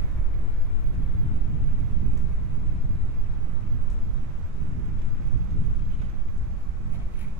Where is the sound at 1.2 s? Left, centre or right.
Right.